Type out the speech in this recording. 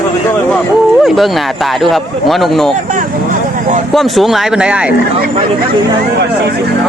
อุ้ยเบิ่งหน้าตาดูครับ หัวนกนกๆความสูงหลายปานใดอ้าย